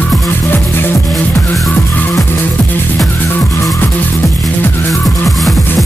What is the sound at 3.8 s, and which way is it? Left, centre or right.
Music, left.